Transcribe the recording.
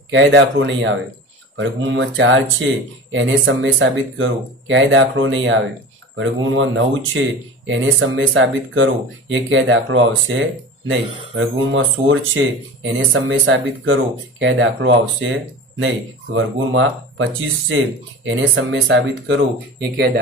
ક્યાંય દાખલો નહીં આવે. વર્ગમૂળમાં 4 છે, એને સંમેય સાબિત કરો, ક્યાંય દાખલો નહીં આવે. વર્ગમૂળમાં 9 છે, એને સંમેય સાબિત કરો, એ ક્યાંય દાખલો આવશે નહીં. વર્ગમૂળમાં 16 છે, એને સંમેય સાબિત કરો, ક્યાંય દાખલો આવશે નહીં. વર્ગમૂળમાં 25 છે, એને સંમેય સાબિત કરો, એ ક્યાંય.